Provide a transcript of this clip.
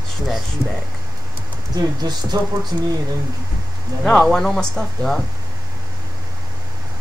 Slash back. Dude, just teleport to me and then. No, I want all my stuff, dog.